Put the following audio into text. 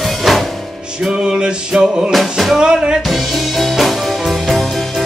Surely, surely, surely.